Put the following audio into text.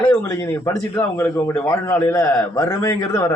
உங்களுக்கு நீங்க படிச்சுட்டு தான் உங்களுக்கு உங்களுடைய வாழ்நாளையில வறுமைங்கிறது வர.